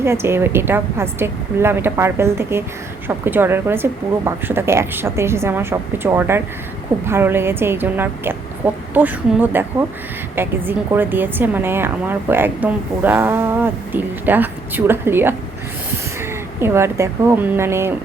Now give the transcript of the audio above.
ঠিক আছে, এবার এটা ফার্স্টে খুললাম, এটা পার্পেল থেকে সব কিছু অর্ডার করেছে, পুরো বাক্সটাকে একসাথে এসেছে আমার সব কিছু অর্ডার, খুব ভালো লেগেছে এই জন্য। আর কত সুন্দর দেখো প্যাকেজিং করে দিয়েছে, মানে আমার একদম পুরা দিলটা চুরা লিয়া। এবার দেখো মানে।